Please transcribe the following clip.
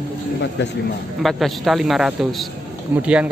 14.500. 14.500.000. Kemudian